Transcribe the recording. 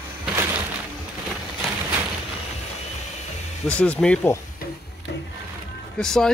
This is maple. This size.